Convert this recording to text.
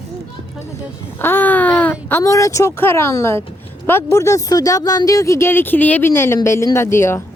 Aa, ama orası çok karanlık. Bak burada Sude ablan diyor ki gel ikiliye binelim Belinda diyor.